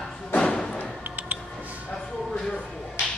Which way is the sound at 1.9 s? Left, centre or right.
Centre.